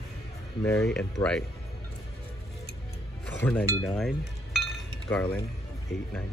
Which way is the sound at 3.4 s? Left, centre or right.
Centre.